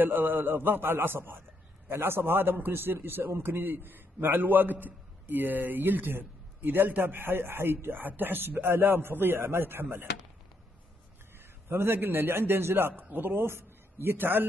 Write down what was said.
الضغط على العصب هذا. يعني العصب هذا ممكن يصير، ممكن مع الوقت يلتهب، إذا التهب حتحس بآلام فظيعة ما تتحملها. فمثلا قلنا اللي عنده انزلاق غضروف يتعلم.